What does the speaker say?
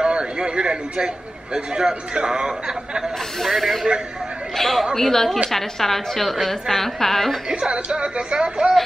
You ain't hear that new tape that you dropped? You heard that boy? When you low-key try to shout out your SoundCloud. You trying to shout out your SoundCloud?